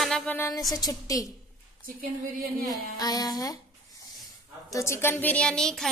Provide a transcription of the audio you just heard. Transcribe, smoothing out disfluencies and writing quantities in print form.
खाना बनाने से छुट्टी। चिकन बिरयानी आया है तो चिकन बिरयानी।